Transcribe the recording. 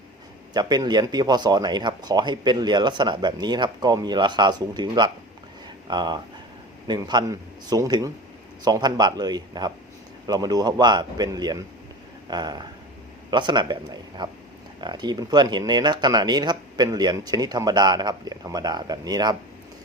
จะเป็นเหรียญปีพศไหนนะครับ ขอให้เป็นเหรียญลักษณะแบบนี้นะครับ ก็มีราคาสูงถึงหลัก1,000สูงถึง 2,000 บาทเลยนะครับ เรามาดูครับว่าเป็นเหรียญ ลักษณะแบบไหนนะครับ ที่เพื่อนๆเห็นในขณะนี้นะครับ เป็นเหรียญชนิดธรรมดานะครับ เหรียญธรรมดาแบบนี้นะครับ